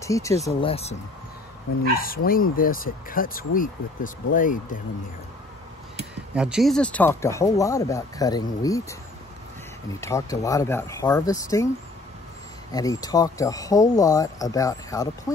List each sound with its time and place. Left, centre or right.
0.0 s speech: centre
2.2 s speech: left
6.3 s speech: centre
9.9 s speech: centre
12.7 s speech: centre